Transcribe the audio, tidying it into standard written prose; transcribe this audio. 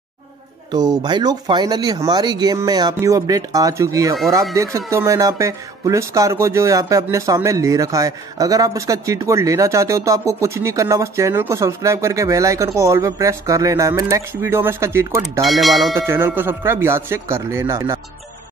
तो भाई लोग फाइनली हमारी गेम में यहाँ न्यू अपडेट आ चुकी है और आप देख सकते हो मैंने यहाँ पे पुलिस कार को जो यहाँ पे अपने सामने ले रखा है। अगर आप इसका चीट कोड लेना चाहते हो तो आपको कुछ नहीं करना, बस चैनल को सब्सक्राइब करके बेल आइकन को ऑल पे प्रेस कर लेना है। मैं नेक्स्ट वीडियो में इसका चीट कोड डालने वाला हूँ, तो चैनल को सब्सक्राइब याद से कर लेना।